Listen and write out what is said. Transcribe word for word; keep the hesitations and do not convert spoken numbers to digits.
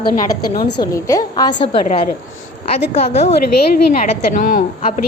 நடத்தணும்னு சொல்லிட்டு ஆசைப்படுறாரு. அதுக்காக ஒரு வேள்வி நடத்தணும் அப்படி.